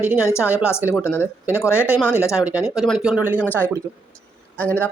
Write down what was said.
വേണ്ടിയിട്ട് ഞാൻ ചായ ഫ്ലാസ്കിൽ കൂട്ടുന്നത്. പിന്നെ കുറേ ടൈം ആകുന്നില്ല ചായ കുടിക്കാൻ. ഒരു മണിക്കൂറിന്റെ ഉള്ളിൽ ഞങ്ങൾ ചായ കുടിക്കും. അങ്ങനെ.